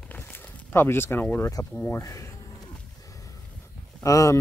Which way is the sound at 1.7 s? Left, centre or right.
Left.